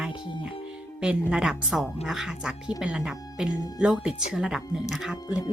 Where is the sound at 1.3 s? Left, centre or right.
Centre.